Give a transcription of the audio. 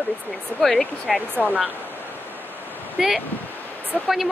ですね、すごい歴史ありそうな。で、そこにも。